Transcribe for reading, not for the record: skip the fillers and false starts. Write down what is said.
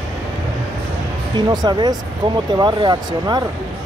Y no sabes cómo te va a reaccionar.